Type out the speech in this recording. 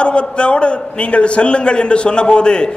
ஆர்வத்தோடு நீங்கள் செல்லுங்கள் என்று சொன்னபோது.